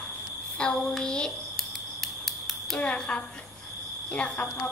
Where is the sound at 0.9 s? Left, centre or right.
Centre.